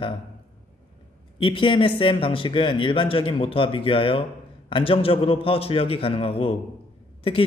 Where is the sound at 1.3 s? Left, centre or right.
Centre.